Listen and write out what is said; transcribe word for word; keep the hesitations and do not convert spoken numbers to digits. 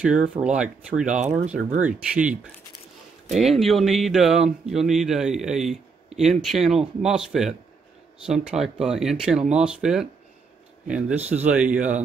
Here for like three dollars. They're very cheap. And you'll need um, you'll need a, a N-channel MOSFET, some type of N-channel MOSFET. And this is a uh,